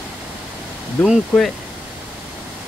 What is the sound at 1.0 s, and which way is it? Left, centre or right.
Speech, centre.